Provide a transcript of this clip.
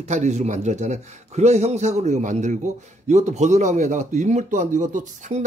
울타리로 만들었잖아요. 그런 형색으로 이거 만들고, 이것도 버드나무에다가 또 인물 또한 이것도 상당히.